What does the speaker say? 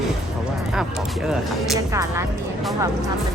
เพราะว่าอ้าวของพี่เออร์ค่ะ บรรยากาศร้านนี้เขาแบบทำเป็น